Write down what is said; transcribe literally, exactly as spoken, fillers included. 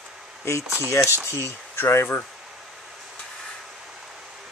A T S T driver.